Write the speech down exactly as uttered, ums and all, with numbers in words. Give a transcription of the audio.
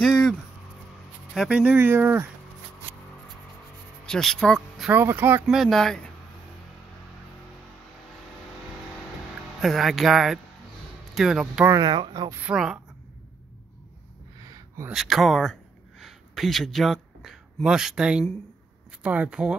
YouTube. Happy New Year. Just struck twelve o'clock midnight. And I got doing a burnout out front on his car. Piece of junk Mustang five point.